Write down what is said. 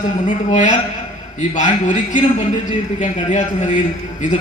മുന്നോട്ട് പോയാൽ ഈ ബാങ്ക് ഒരിക്കലും പുനരുജ്ജീവിപ്പിക്കാൻ കഴിയാത്ത നിലയിൽ ഇത്.